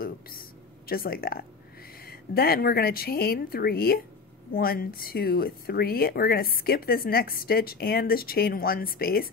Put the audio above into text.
Loops, just like that. Then we're going to chain 3, 1, 2, 3. We're going to skip this next stitch and this chain 1 space.